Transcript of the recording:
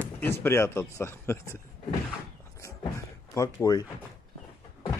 И спрятаться. Покой.